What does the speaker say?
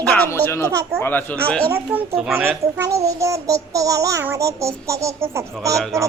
গা মোচানোর পালা চলবে আর এরকম তুফানি তুফানি ভিডিও দেখতে গেলে আমাদের পেজটাকে একটু সাবস্ক্রাইব করে।